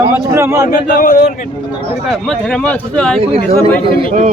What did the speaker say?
म्हाताऱ्या माणसाचं ऐकून घेतलं पाहिजे तुम्ही.